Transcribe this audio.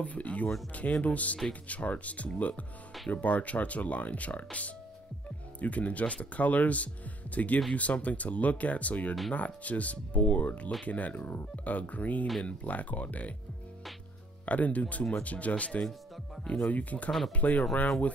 Your candlestick charts to look, your bar charts or line charts. You can adjust the colors to give you something to look at so you're not just bored looking at green and black all day. I didn't do too much adjusting. You know, you can kind of play around with